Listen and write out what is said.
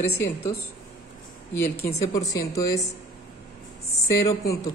300 y el 15% es 0.